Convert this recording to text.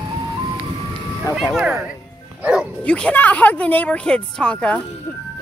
Okay, whatever. You cannot hug the neighbor kids, Tonka.